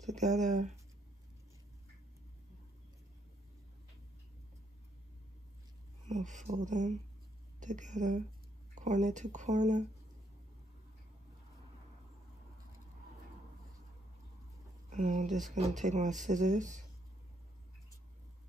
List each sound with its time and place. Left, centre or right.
0.0 s speech: right
6.0 s speech: right
14.9 s speech: right